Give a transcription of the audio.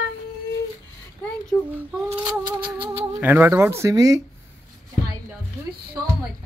Thank you. And what about Simi? I love you so much.